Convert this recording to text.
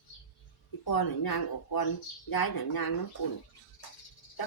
อีพ่อน่ะย่างออกก่อนยายน่ะย่างนำก้น จัก